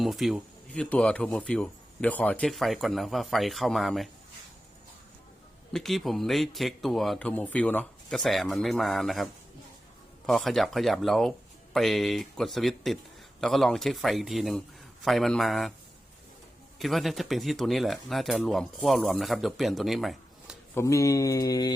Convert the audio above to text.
Thermofuse นี่คือตัว thermofuse เดี๋ยวขอเช็คไฟก่อนนะว่าไฟเข้ามาไหม เมื่อกี้ผมได้เช็คตัว thermofuse เนาะกระแสมันไม่มานะครับ พอขยับขยับแล้วไปกดสวิตช์ติด แล้วก็ลองเช็คไฟอีกทีหนึ่งไฟมันมา คิดว่าน่าจะเป็นที่ตัวนี้แหละ น่าจะหลวมขั้วหลวมนะครับ เดี๋ยวเปลี่ยนตัวนี้ใหม่ ผมมี